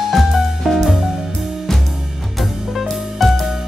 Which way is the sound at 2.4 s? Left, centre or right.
Centre.